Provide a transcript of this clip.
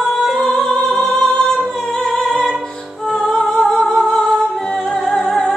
Amen. Amen.